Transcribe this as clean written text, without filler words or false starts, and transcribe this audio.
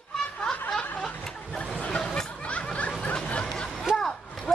Now,